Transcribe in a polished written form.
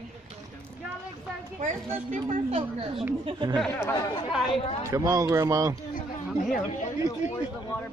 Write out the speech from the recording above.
Y'all look so good. Where's the super soaker? Come on, Grandma. I'm here. Where's the water?